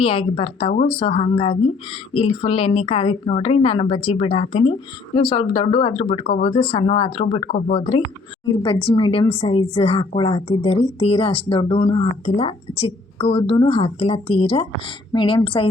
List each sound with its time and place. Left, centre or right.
0.0 s a woman's voice: left